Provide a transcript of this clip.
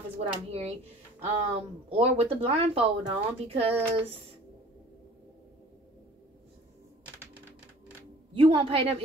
Is what I'm hearing. Or with the blindfold on, because you won't pay them.